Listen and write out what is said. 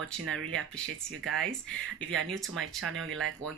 Watching, I really appreciate you guys. If you are new to my channel, you like what